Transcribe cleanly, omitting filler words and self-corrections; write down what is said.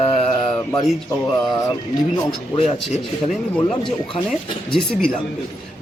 বাড়ির বিভিন্ন অংশ পড়ে আছে, সেখানে আমি বললাম যে ওখানে জেসিবি লাগবে।